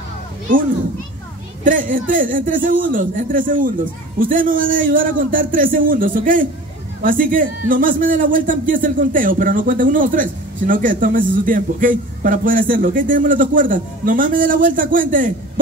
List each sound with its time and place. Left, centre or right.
1.6 s a man's voice: right